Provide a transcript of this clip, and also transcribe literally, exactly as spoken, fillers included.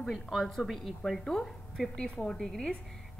Will also be equal to fifty-four degrees.